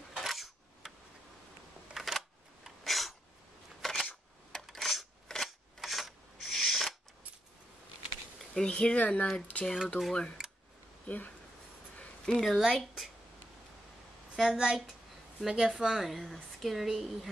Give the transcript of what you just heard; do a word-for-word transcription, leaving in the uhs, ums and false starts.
And here's another jail door. Yeah. And the light, satellite, megaphone, security.